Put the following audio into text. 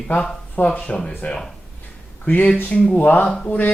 수학 시험에서요. 그의 친구와 또래.